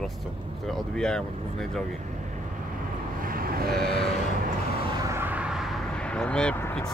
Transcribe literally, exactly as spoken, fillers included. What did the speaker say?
Prostu, które odbijają od głównej drogi. Eee, no my póki